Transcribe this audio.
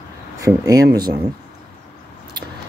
From Amazon.